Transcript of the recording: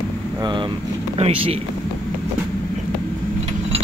Let me see.